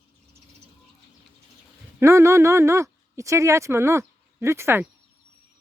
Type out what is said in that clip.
No, no, no, no. İçeriği açma, no. Lütfen.